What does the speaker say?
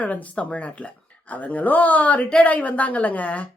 நடந்துச்சு தமிழ்நாட்டுல. அவங்களும் ரிட்டையர்ட் ஆகி வந்தாங்கல்லங்க.